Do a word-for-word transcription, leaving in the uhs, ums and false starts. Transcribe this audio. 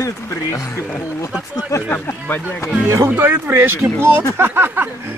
В речке плот. Бодяга. Не удает в речке плот.